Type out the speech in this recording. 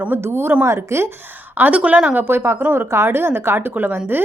ரொம்ப தூரமாக இருக்குது. அதுக்குள்ளே நாங்கள் போய் பார்க்குறோம் ஒரு காடு. அந்த காட்டுக்குள்ளே வந்து.